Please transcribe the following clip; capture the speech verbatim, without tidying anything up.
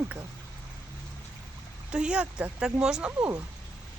То як так? Так можна було?